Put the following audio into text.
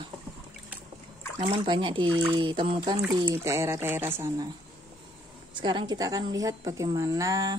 Namun banyak ditemukan di daerah-daerah sana. Sekarang kita akan melihat bagaimana.